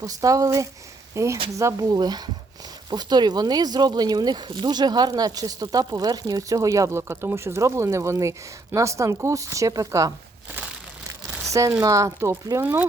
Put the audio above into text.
Поставили і забули. Повторюю, вони зроблені, у них дуже гарна чистота поверхні у цього яблука, тому що зроблені вони на станку з ЧПК. Це на топлівну.